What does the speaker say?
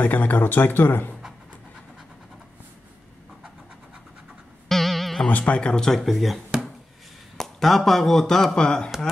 Έκανα καροτσάκι τώρα. Θα μας πάει καροτσάκι, παιδιά. Τάπα εγώ, τάπα.